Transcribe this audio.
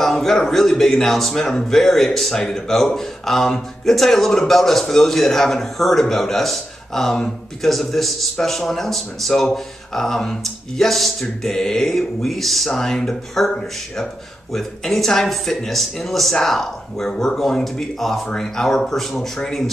We've got a really big announcement I'm very excited about. I'm going to tell you a little bit about us for those of you that haven't heard about us because of this special announcement. So yesterday we signed a partnership with Anytime Fitness in LaSalle, where we're going to be offering our personal training